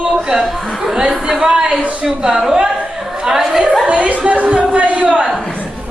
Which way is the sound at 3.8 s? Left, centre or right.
Right.